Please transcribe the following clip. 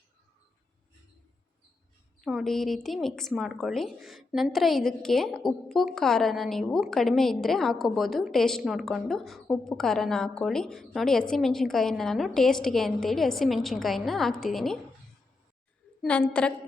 ನೋಡಿ, ಈ ರೀತಿ ಮಿಕ್ಸ್ ಮಾಡ್ಕೊಳ್ಳಿ. ನಂತರ ಇದಕ್ಕೆ ಉಪ್ಪು ಖಾರನ ನೀವು ಕಡಿಮೆ ಇದ್ದರೆ ಹಾಕೋಬೋದು, ಟೇಸ್ಟ್ ನೋಡಿಕೊಂಡು ಉಪ್ಪು ಖಾರನ ಹಾಕ್ಕೊಳ್ಳಿ. ನೋಡಿ, ಹಸಿಮೆಣ್ಸಿನ್ಕಾಯಿನ ನಾನು ಟೇಸ್ಟ್ಗೆ ಅಂತೇಳಿ ಹಸಿಮೆಣ್ಸಿನ್ಕಾಯಿನ ಹಾಕ್ತಿದ್ದೀನಿ. ನಂತರ.